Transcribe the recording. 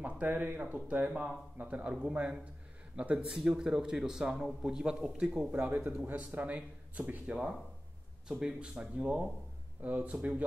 Materii, na to téma, na ten argument, na ten cíl, kterého chtějí dosáhnout, podívat optikou právě té druhé strany, co by chtěla, co by usnadnilo, co by udělalo.